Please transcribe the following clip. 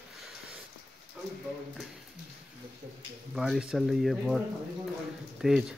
बारिश चल रही है बहुत तेज।